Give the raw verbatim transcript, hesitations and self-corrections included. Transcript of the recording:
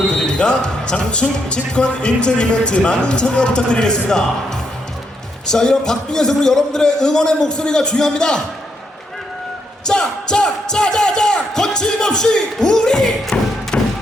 드립니다. 장충 직관 인증 이벤트 많은 참여 부탁드리겠습니다. 자, 이런 박빙에서 우리 여러분들의 응원의 목소리가 중요합니다. 자, 자, 자, 자, 자, 거침없이 우리.